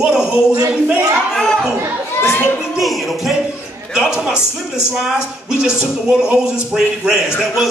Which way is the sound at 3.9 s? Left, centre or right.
Centre.